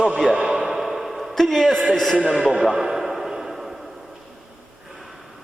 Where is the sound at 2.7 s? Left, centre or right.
Centre.